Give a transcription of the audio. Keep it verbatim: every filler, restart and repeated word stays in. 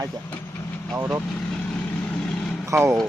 จะ เอารถ เข้า